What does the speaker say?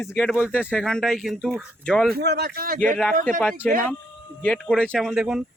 Gate বলতে সেখানটায় কিন্তু জল গেট রাখতে পারছে না, গেট করেছে এমন দেখুন।